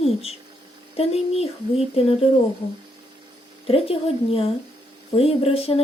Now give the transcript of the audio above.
Ніч, та не міг вийти на дорогу. Третього дня вибрався на